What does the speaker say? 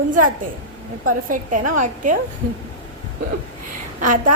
जाते. हे परफेक्ट आहे ना वाक्य? आता.